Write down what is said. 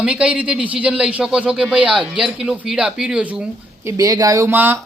તમે કઈ રીતે ડિસિઝન લઈ શકો છો કે ભાઈ, આ 11 કિલો ફીડ આપી રહ્યો છું એ બે ગાયોમાં?